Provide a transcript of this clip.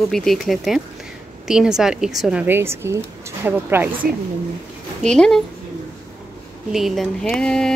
वो भी देख लेते हैं। 3190 इसकी जो है वो प्राइस है। लीलन है, लीलन है।